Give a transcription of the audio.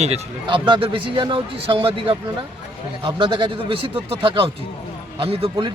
আপনাদের বেশি জানা উচিত, সাংবাদিক আপনারা, আপনাদের কাছে তো বেশি তথ্য থাকা উচিত। আমি তো।